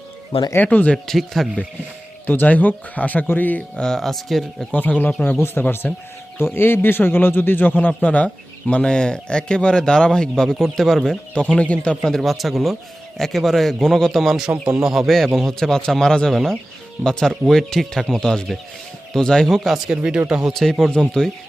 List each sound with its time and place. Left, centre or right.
0.6 s speech: left
1.0 s a man's voice: centre
2.2 s speech: left
3.8 s a man's voice: centre
4.7 s speech: left
6.4 s a man's voice: left
8.0 s speech: left; by 11.2 s centre
11.3 s speech: centre
12.0 s a man's voice: centre
16.3 s a man's voice: centre
17.0 s speech: centre
20.1 s speech: centre
20.5 s a man's voice: centre